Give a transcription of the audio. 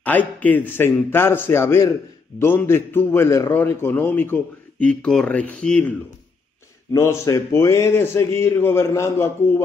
Hay que sentarse a ver dónde estuvo el error económico y corregirlo. No se puede seguir gobernando a Cuba.